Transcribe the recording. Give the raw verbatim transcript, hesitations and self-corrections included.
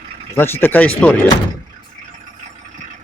Значить, така історія.